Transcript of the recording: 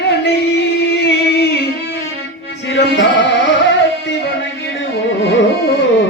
சிரம் தாழ்த்தி வணங்கிடுவோம்.